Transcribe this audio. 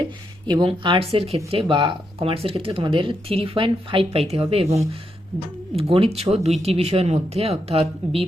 এবং আর্টসের ক্ষেত্রে বা কমার্সের ক্ষেত্রে তোমাদের 3.5 পাইতে হবে এবং গণিত সহ দুইটি বিষয়ের মধ্যে অর্থাৎ বি।